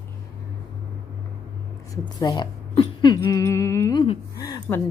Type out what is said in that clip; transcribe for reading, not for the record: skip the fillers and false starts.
สุดแสบ มัน